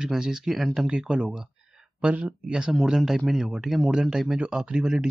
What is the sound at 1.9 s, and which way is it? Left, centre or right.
Speech, right.